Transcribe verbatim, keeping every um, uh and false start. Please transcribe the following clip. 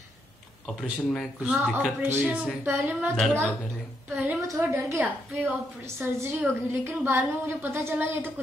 Operation में कुछ हाँ, दिक्कत हुई इसे? पहले मैं थोड़ा पहले मैं थोड़ा डर गया, फिर सर्जरी हो गई, लेकिन बाद में मुझे पता चला ये तो।